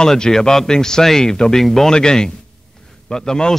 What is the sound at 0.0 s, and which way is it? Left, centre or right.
A man's voice, centre.